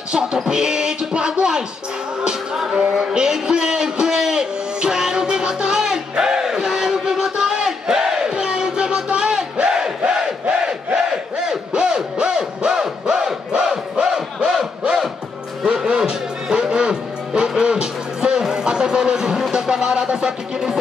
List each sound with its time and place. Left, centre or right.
0.1 s music: centre
2.7 s music: right
3.0 s a man's voice: centre
3.9 s music: centre
9.7 s battle cry: centre
11.4 s music: right
14.5 s crowd: centre
15.8 s music: centre
19.5 s speech: centre
20.2 s music: centre